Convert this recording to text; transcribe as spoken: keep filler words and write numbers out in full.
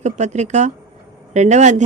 పత్రిక రెండవ అధ్యాయం.